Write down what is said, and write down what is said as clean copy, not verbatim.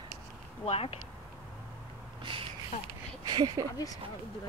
Black. Obviously, would be like.